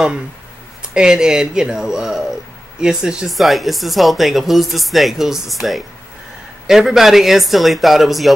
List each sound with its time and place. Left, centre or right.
0.9 s speech: centre